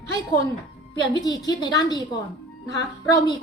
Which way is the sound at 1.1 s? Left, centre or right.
Centre.